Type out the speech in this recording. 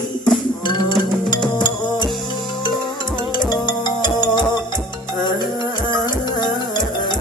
(no speech)